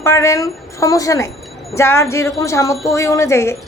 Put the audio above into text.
পারেন, সমস্যা নাই, যার যেরকম সামর্থ্য ওই অনুযায়ী।